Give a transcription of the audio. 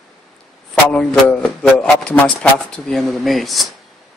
following the optimized path to the end of the maze.